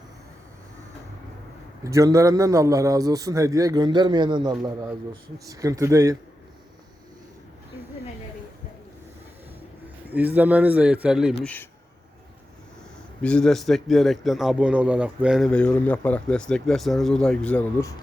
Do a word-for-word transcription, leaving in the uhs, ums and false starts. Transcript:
Gönderenden de Allah razı olsun. Hediye göndermeyenden de Allah razı olsun. Sıkıntı değil. İzlemeleri yeterli. İzlemeniz de yeterliymiş. Bizi destekleyerekten abone olarak, beğeni ve yorum yaparak desteklerseniz o da güzel olur.